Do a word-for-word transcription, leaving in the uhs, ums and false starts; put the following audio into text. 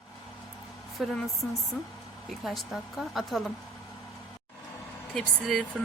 Fırın ısınsın birkaç dakika atalım. Tepsileri fırına.